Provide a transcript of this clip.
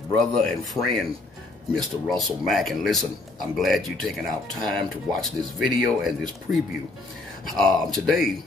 Brother and friend, Mr. Russell Mack. And listen, I'm glad you're taking out time to watch this video and this preview. Today,